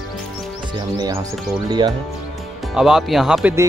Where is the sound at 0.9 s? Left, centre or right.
Centre.